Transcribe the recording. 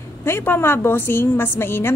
Ngayon pa mga bossing, mas mainam.